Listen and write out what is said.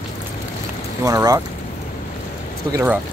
You want a rock? Let's go get a rock.